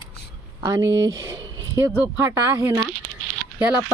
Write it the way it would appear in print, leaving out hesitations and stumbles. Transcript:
आणि हे जो फाटा आहे ना, याला.